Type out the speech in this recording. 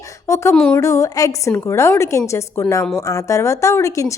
ఒక 3 ఎగ్స్ని కూడా ఉడికించేసుకున్నాము. ఆ తర్వాత ఉడికించిన